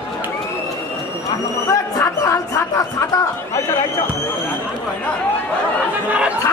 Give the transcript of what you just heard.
छाता हाल, छाता छाता।